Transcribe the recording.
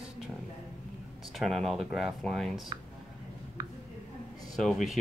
Let's turn on all the graph lines. So over here.